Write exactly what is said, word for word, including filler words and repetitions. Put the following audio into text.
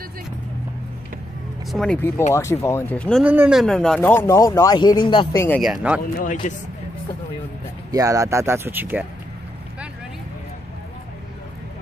So many people actually volunteer. No, no, no, no, no, no, no, no, not hitting that thing again. Not. Oh no, I just stepped on my own back. Yeah, that, that, that's what you get. Ben, ready?